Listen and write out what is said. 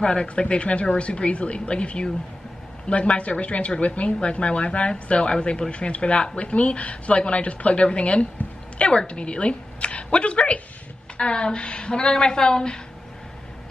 Products, like they transfer over super easily. Like if you, like my service transferred with me, like my Wi-Fi, so I was able to transfer that with me. So like when I just plugged everything in, it worked immediately, which was great. Let me go get my phone.